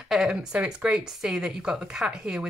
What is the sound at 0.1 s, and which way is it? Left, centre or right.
A woman's voice, centre.